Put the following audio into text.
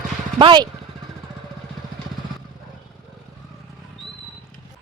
ಬಾಯ್.